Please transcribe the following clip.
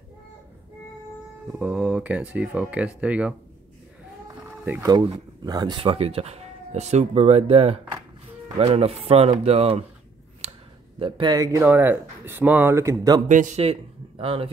Oh, can't see, focus. There you go. It goes. No, I'm just fucking. The super right there, right on the front of the peg. You know that small looking dump bench shit. I don't know if